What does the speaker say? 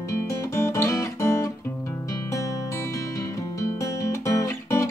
(no speech)